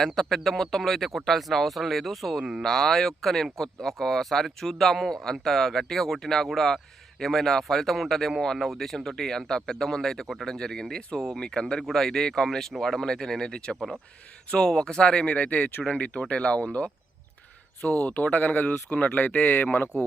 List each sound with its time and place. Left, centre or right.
0.0 s speech: centre; by 19.9 s left